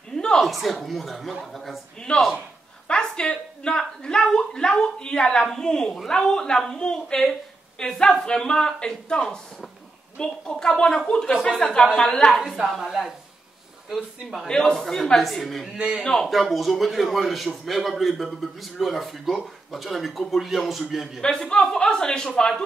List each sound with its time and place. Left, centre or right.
0.1 s a sound: centre
0.4 s speech: centre
12.7 s speech: centre
14.5 s speech: centre
16.0 s speech: centre
16.3 s speech: centre
21.2 s speech: centre